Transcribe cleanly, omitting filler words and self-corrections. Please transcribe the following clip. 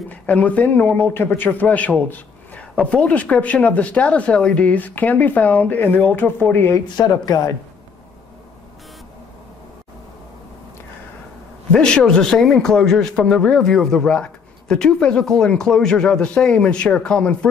And within normal temperature thresholds. A full description of the status LEDs can be found in the Ultra48 setup guide. This shows the same enclosures from the rear view of the rack. The two physical enclosures are the same and share common